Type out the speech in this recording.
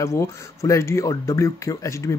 वो full HD और WQHD में।